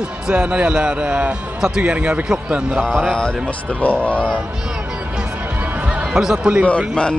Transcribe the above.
När det gäller tatueringar över kroppen, rappare? Ja, det måste vara Har du lyssnat på Lil P? Birdman.